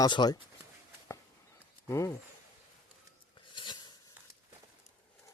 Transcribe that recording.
গাছ হয়। হুম।